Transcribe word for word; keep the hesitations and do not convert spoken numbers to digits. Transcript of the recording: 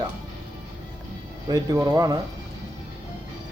Wait കുറവാണ്.